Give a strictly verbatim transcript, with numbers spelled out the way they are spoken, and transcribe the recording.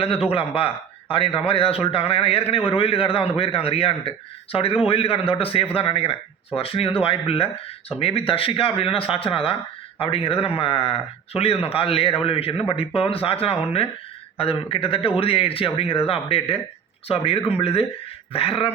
இருந்து தூக்கலாம்பா அப்படின்ற மாதிரி ஏதாவது சொல்லிட்டாங்கன்னா, ஏன்னா ஏற்கனவே ஒரு ஒயில்டு கார்டு தான் வந்து போயிருக்காங்க ரியான்ட்டு. ஸோ அப்படி இருக்கும்போது ஒயில்டு கார்டு இந்த வட்டம் சேஃப் தான் நினைக்கிறேன். ஸோ வர்ஷினி வந்து வாய்ப்பு இல்லை. ஸோ மேபி தர்ஷிகா அப்படி இல்லைன்னா சாச்சனா தான் அப்படிங்கிறத நம்ம சொல்லியிருந்தோம் காலையிலேயே double vision. But இப்போ வந்து சாச்சனா ஒன்று, அது கிட்டத்தட்ட உறுதியாயிடுச்சு அப்படிங்கிறது தான் அப்டேட்டு. ஸோ அப்படி இருக்கும் பொழுது வேற.